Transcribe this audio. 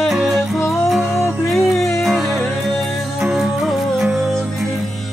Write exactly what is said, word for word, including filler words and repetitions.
গভীরে।